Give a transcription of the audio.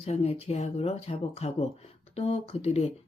조상의 죄악으로 자복하고 또 그들이.